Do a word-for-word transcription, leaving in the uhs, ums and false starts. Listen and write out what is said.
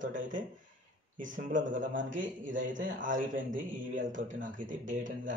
తోటి అయితే ఈ సింబల్ ఉంది కదా మనకి, ఇదైతే ఆగిపోయింది ఈవీఎల్ తోటి. నాకు ఇది డేట్ అనేది.